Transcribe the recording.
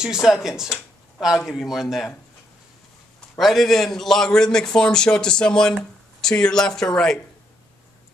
2 seconds. I'll give you more than that. Write it in logarithmic form, show it to someone to your left or right.